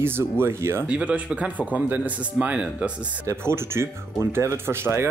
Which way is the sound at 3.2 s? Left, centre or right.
Right.